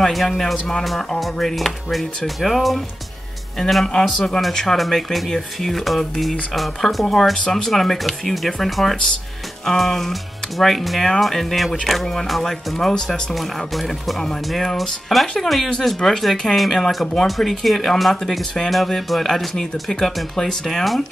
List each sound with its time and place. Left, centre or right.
0.0 s speech: centre
3.5 s speech: centre
7.3 s speech: centre
7.7 s speech: centre
13.3 s speech: centre